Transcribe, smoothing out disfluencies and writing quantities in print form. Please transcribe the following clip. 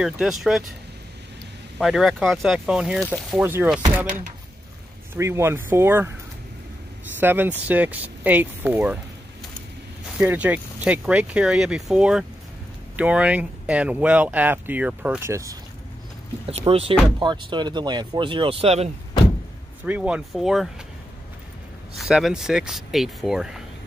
Your district. My direct contact phone here is at 407-314-7684. Here to take great care of you before, during, and well after your purchase. That's Bruce here at Parks Toyota DeLand, 407-314-7684.